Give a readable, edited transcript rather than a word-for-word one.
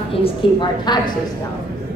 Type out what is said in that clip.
Is keep our taxes down.